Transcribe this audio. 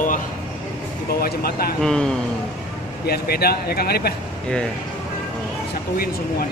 Di bawah jembatan. Biar beda ya Kang Arif ya. Iya. Satuin semua.